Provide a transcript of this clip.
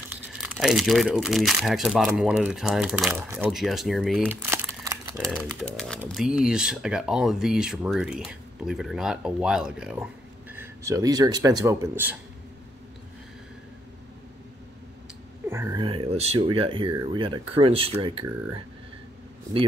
I enjoyed opening these packs. I bought them one at a time from a LGS near me. And these, I got all of these from Rudy, believe it or not, a while ago. So these are expensive opens. All right, let's see what we got here. We got a Kruin Striker,